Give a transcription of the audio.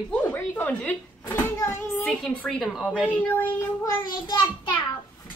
Ooh, where are you going, dude? Seeking freedom already.